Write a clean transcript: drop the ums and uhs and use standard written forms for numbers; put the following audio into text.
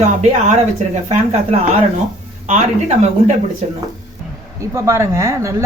அப்படியே ஆற வச்சிருங்க. ஃபேன் காற்றுல ஆறணும். ஆறிட்டு நம்ம உருண்டை பிடிச்சிடணும். இப்போ பாருங்கள், நல்லா.